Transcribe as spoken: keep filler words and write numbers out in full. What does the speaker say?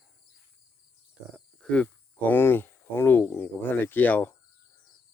ก็คือของนี่ของลูกนี่ก็บ่ทันได้เกี่ยว